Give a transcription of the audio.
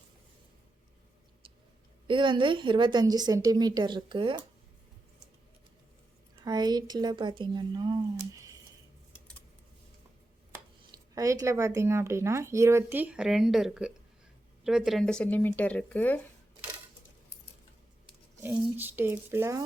இது வந்து 25 சென்டிமீட்டர் இருக்குது. ஹைட்டில் பார்த்தீங்க அப்படின்னா 22 இருக்குது. 22 சென்டிமீட்டர் இருக்குது. இன்ச் டேப்பில்.